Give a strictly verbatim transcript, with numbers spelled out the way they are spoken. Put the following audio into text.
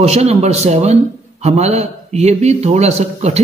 Question number seven हमारा ये भी थोड़ा सा कठिन।